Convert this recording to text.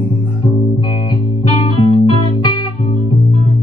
(no speech)